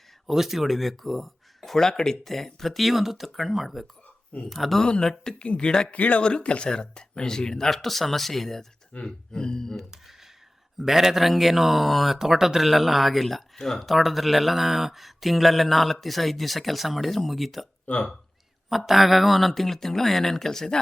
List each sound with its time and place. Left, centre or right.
0.3 s speech: centre
5.3 s speech: left
5.9 s speech: left; by 8.6 s centre
9.0 s speech: centre
10.8 s speech: centre
17.9 s speech: left
18.7 s speech: centre